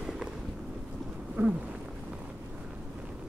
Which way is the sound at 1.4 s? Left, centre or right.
Right.